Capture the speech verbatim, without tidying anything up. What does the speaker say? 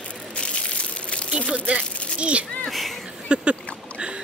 I put that.